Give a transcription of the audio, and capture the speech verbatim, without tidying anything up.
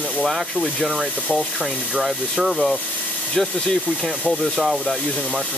That will actually generate the pulse train to drive the servo, just to see if we can't pull this off without using a micro.